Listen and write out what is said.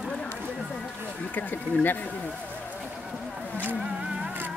Nika çi.